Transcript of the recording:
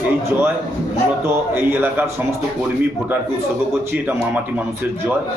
এই জয় মূলত এই এলাকার সমস্ত কর্মী ভোটারকে উৎসর্গ করছি। এটা মামাটি মানুষের জয়।